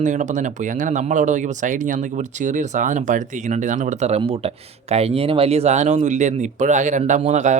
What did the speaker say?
വീണപ്പം തന്നെ പോയി. അങ്ങനെ നമ്മളവിടെ നോക്കിയപ്പോൾ സൈഡിൽ ഞാൻ നോക്കിയപ്പോൾ ഒരു ചെറിയൊരു സാധനം പഴുത്തിരിക്കുന്നുണ്ട്. ഇതാണ് ഇവിടുത്തെ റംബൂട്ടാൻ. കഴിഞ്ഞതിന് വലിയ സാധനമൊന്നും ഇല്ലായിരുന്നു. ഇപ്പോഴാകെ രണ്ടാം മൂന്നോ.